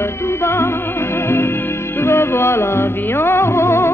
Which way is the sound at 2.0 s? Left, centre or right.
Left.